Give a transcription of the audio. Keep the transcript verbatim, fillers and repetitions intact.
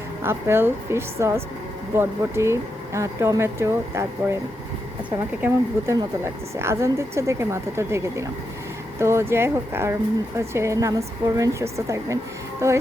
Apple, fish sauce, বটবটি, tomato, তারপরে আচ্ছা আমাকে কেমন ভূতের মতো লাগতেছে, আজান দিচ্ছে দেখে মাথাটা ঢেকে দিলাম। তো যাই হোক, আর হচ্ছে নামাজ পড়বেন, সুস্থ থাকবেন। তো।